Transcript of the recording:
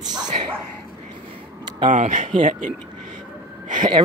Yeah,